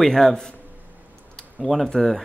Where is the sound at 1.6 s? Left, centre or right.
Centre.